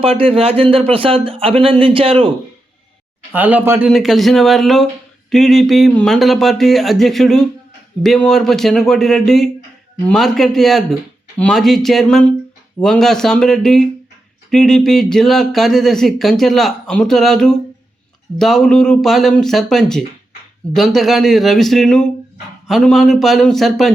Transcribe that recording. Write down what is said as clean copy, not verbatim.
ఆలపాటి రాజేంద్ర ప్రసాద్ అభినందించారు. ఆలపాటిని కలిసిన వారిలో టీడీపీ మండల పార్టీ అధ్యక్షుడు భీమవరపు చిన్నకోటిరెడ్డి, మార్కెట్ యార్డ్ మాజీ చైర్మన్ వంగా సామిరెడ్డి, టీడీపీ జిల్లా కార్యదర్శి కంచర్ల అమృతరాజు, దావులూరుపాలెం సర్పంచ్ దొంతగాని రవిశ్రీను, హనుమానుపాలెం సర్పంచ్.